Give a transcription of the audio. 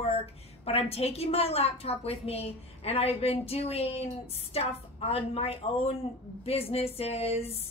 Work, but I'm taking my laptop with me and I've been doing stuff on my own businesses.